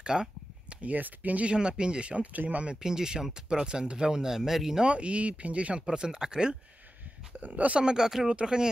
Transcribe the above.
Jest 50 na 50, czyli mamy 50% wełnę merino i 50% akryl. Do samego akrylu trochę nie